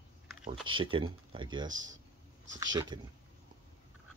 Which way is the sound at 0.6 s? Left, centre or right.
Centre.